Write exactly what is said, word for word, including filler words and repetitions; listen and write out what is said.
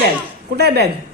Bag कुठं आहे bag?